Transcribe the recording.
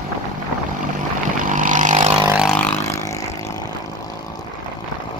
(no speech)